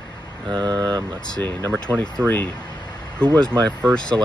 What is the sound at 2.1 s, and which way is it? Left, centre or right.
Speech, centre.